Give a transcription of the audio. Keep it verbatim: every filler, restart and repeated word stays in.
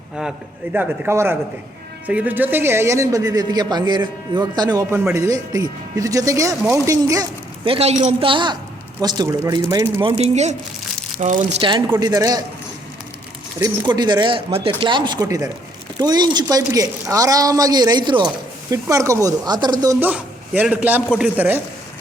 ಆ, ಇದಾಗುತ್ತೆ, ಕವರ್ ಆಗುತ್ತೆ. ಸೊ ಇದ್ರ ಜೊತೆಗೆ ಏನೇನು ಬಂದಿದೆ ತೆಗಿಯಪ್ಪ, ಹಂಗೆ ಇರು. ಇವಾಗ ತಾನೇ ಓಪನ್ ಮಾಡಿದ್ವಿ, ತೆಗಿ. ಇದ್ರ ಜೊತೆಗೆ ಮೌಂಟಿಂಗ್ಗೆ ಬೇಕಾಗಿರುವಂತಹ ವಸ್ತುಗಳು ನೋಡಿ. ಇದು ಮೈಂಡ್ ಮೌಂಟಿಂಗ್ಗೆ ಒಂದು ಸ್ಟ್ಯಾಂಡ್ ಕೊಟ್ಟಿದ್ದಾರೆ, ರಿಬ್ ಕೊಟ್ಟಿದ್ದಾರೆ ಮತ್ತು ಕ್ಲ್ಯಾಂಪ್ಸ್ ಕೊಟ್ಟಿದ್ದಾರೆ. ಟೂ ಇಂಚ್ ಪೈಪ್ಗೆ ಆರಾಮಾಗಿ ರೈತರು ಫಿಟ್ ಮಾಡ್ಕೋಬೋದು. ಆ ಥರದ್ದು ಒಂದು ಎರಡು ಕ್ಲ್ಯಾಂಪ್ ಕೊಟ್ಟಿರ್ತಾರೆ.